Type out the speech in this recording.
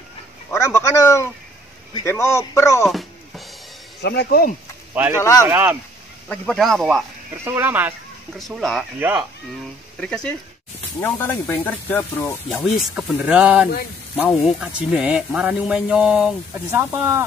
Orang bakal nang. Game over oh. Assalamualaikum. Waalaikumsalam. Lagi pada apa, Pak? Kersula, Mas. Kersula. Iya. Rika sih. Nyong ta lagi pengen kerja, Bro. Ya wis, kebeneran. Mau kajine marani omahe nyong. Kaji siapa?